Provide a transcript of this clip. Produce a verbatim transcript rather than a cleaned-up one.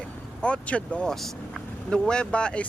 eight two, Nueva.